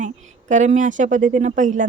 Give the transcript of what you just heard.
नाही, कारण मी अशा पद्धतीनं पहिल्यांदा.